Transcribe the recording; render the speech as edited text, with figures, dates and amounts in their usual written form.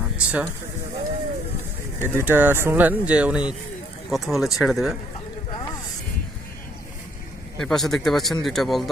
আচ্ছা, এই দুইটা শুনলেন যে উনি কথা বলে ছেড়ে দেবে। এই পাশে দেখতে পাচ্ছেন দুইটা বলদ।